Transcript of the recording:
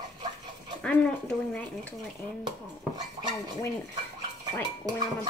I'm not doing that until the end part. When I'm